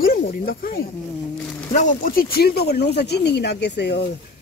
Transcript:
그걸 모른다 카이. 그리고 꽃이 질도 그래 농사 짓는 게 낫겠어요.